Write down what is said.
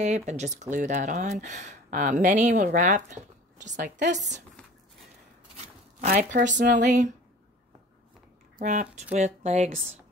Tape and just glue that on. Many will wrap just like this. I personally wrapped with legs.